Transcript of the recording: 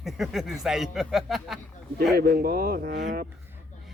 ใส่อยู่ จะได้เบิ่งบ่ครับ